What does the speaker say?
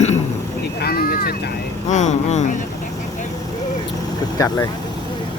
อีกครั้งหนึ่งก็ใช้จ่าย สุดจัดเลย